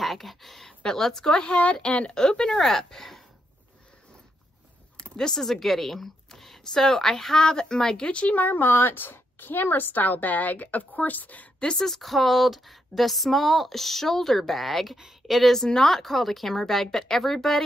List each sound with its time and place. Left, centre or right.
0.0 s a sound: centre
0.7 s a woman's voice: centre; by 2.1 s left
2.1 s speech: left
2.5 s speech: centre
4.9 s a sound: left
5.3 s speech: centre
8.1 s speech: left
8.4 s speech: left
9.5 s a woman's voice: left
11.8 s a woman's voice: centre
15.5 s speech: centre